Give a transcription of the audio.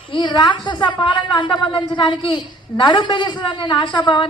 ఈ రాక్షస పాలనను అంతమొందించడానికి నడుం బిగిస్తుందని నేను ఆశాభావాన్ని.